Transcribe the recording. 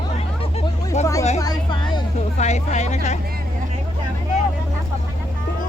ไฟไฟไฟ ไฟไฟนะคะ